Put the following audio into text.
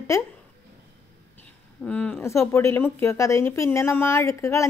എന്നിട്ട് സോപ്പ് പൊടിയിൽ മുക്കി വെക്കുക. അത് കഴിഞ്ഞ് പിന്നെ നമ്മൾ അഴുക്ക് കളഞ്ഞ.